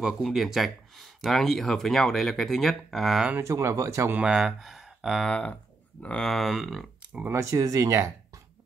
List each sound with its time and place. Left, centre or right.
0.2 s speech: centre
3.4 s speech: right
4.2 s speech: centre
4.6 s a sound: centre
5.2 s speech: left
6.1 s speech: centre
7.3 s speech: right